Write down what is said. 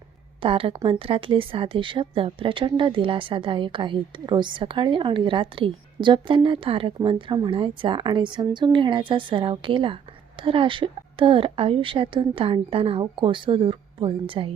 तारक मंत्रातले साधे शब्द प्रचंड दिलासादायक आहेत. रोज सकाळी आणि रात्री झोपताना तारक मंत्र म्हणायचा आणि समजून घेण्याचा सराव केला तर आयुष्यातून ताणतणाव कोसो दूर पळून जाईल.